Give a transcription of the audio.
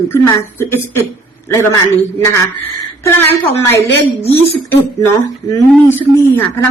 ขึ้นมา11 11อะไรประมาณนี้นะคะ พลังงานของหมายเลข21เนาะมีเสน่ห์อะพลัง